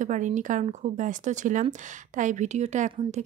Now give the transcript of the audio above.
পারিনি, কারণ খুব ব্যস্ত ছিলাম। তাই ভিডিওটা এখন থেকে।